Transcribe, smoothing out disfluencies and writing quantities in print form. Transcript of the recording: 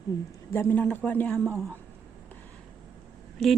Dami nang nakuha ni Ama, oh.